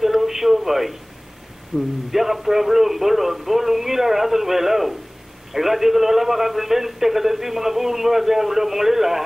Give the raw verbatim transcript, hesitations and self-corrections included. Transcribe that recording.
Lo bai. Dia ka problem bolo bolo ngira hadal belau. Aga di lo la government te kada di mga bull mo de lo mga.